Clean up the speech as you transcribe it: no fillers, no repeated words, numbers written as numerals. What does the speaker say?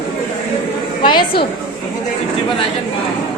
వయసు?